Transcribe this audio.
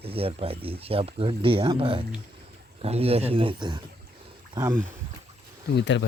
त्याच्यावर पाय दे, शाप गड्डी हा पाय खाली अशी नाही तर थांब. तू उतर.